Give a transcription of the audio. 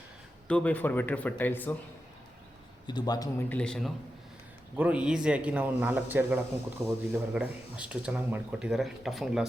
2x4 vitrified tiles. ಇದು bathroom ವೆಂಟಿಲೇಷನು ಗುರು. ಈಸಿಯಾಗಿ ನಾವು ನಾಲ್ಕು ಚೇರ್ಗಳು ಹಾಕೊಂಡು ಕೂತ್ಕೋಬೋದು ಇಲ್ಲಿ ಹೊರಗಡೆ. ಅಷ್ಟು ಚೆನ್ನಾಗಿ ಮಾಡಿಕೊಟ್ಟಿದ್ದಾರೆ. Toughen glass.